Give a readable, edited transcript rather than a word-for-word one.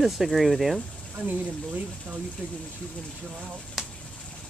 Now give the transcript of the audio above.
Disagree with you. I mean, you didn't believe it, though. You figured that she was going to chill out.